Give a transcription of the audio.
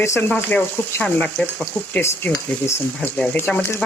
बेसन भाजल्यावर खूप छान लागते, खूप टेस्टी होते बेसन भाजल्यावर. ह्याच्यामध्येच.